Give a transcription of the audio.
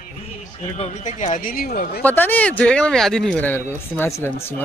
मेरे को अभी तक याद ही नहीं हुआ। पता नहीं, जगह का नाम याद ही नहीं हो रहा है मेरे को। सिमाचलन।